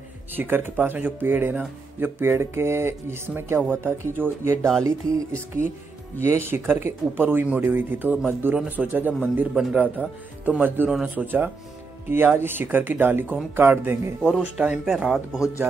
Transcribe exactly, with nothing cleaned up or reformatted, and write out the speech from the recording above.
शिखर के पास में जो पेड़ है ना, जो पेड़ के इसमें क्या हुआ था कि जो ये डाली थी इसकी, ये शिखर के ऊपर हुई मुड़ी हुई थी। तो मजदूरों ने सोचा, जब मंदिर बन रहा था तो मजदूरों ने सोचा कि यार ये शिखर की डाली को हम काट देंगे। और उस टाइम पे रात बहुत ज़्यादा।